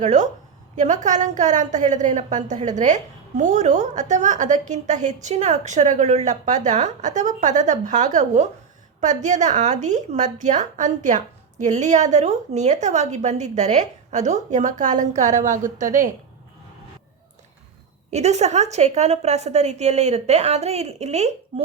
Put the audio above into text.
ಯಮಕಾಲಂಕಾರ ಅಂತ ಹೇಳಿದ್ರೆ ಏನಪ್ಪ ಅಂತ ಹೇಳಿದ್ರೆ, ಮೂರು ಅಥವಾ ಅದಕ್ಕಿಂತ ಹೆಚ್ಚಿನ ಅಕ್ಷರಗಳುಳ್ಳ ಪದ ಅಥವಾ ಪದದ ಭಾಗವು ಪದ್ಯದ ಆದಿ, ಮಧ್ಯ, ಅಂತ್ಯ ಎಲ್ಲಿಯಾದರೂ ನಿಯತವಾಗಿ ಬಂದಿದ್ದರೆ ಅದು ಯಮಕಾಲಂಕಾರವಾಗುತ್ತದೆ. ಇದು ಸಹ ಛೇಕಾನುಪ್ರಾಸದ ರೀತಿಯಲ್ಲೇ ಇರುತ್ತೆ. ಆದರೆ ಇಲ್ಲಿ.